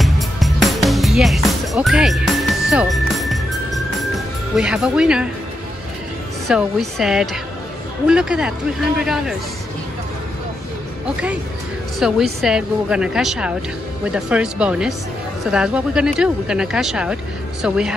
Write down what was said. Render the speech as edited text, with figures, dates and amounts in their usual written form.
Yes, okay. So we have a winner. So we said, oh, look at that, $300. Okay, so we said we were gonna cash out with the first bonus. So that's what we're gonna do. We're gonna cash out. So we have.